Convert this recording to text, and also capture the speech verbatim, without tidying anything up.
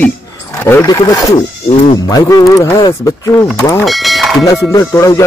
और देखो बच्चों, ओ my God, हर्ष बच्चों, वाह कितना सुंदर, थोड़ा उजाला।